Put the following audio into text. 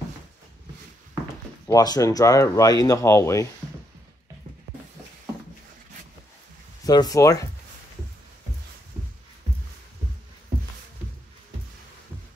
Washer and dryer right in the hallway. Third floor.